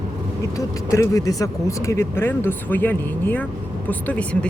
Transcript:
І тут три види закуски від бренду «Своя лінія» по 180.